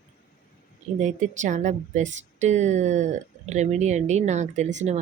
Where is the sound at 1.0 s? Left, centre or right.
Right.